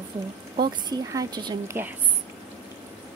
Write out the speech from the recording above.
Oxyhydrogen gas.